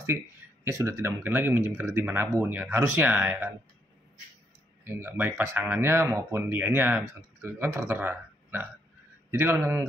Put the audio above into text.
Pasti ya sudah tidak mungkin lagi minjem kredit dimanapun ya, harusnya ya kan. Ya, nggak baik pasangannya maupun dianya misalnya itu kan tertera. Nah, jadi kalau misalnya